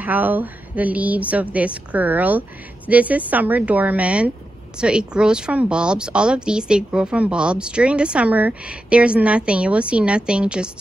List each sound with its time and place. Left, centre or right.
0.0 s speech: centre